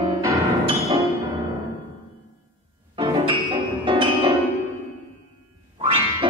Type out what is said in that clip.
(no speech)